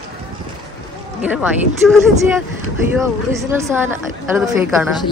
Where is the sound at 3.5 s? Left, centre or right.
Centre.